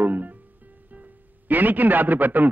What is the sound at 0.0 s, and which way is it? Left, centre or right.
Music, right.